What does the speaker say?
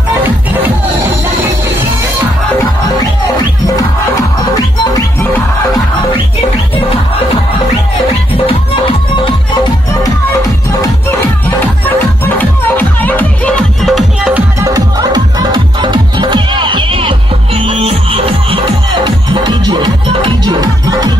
DJ.